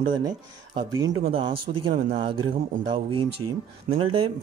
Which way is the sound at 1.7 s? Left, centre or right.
Right.